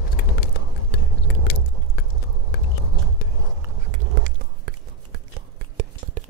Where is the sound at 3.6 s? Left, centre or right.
Right.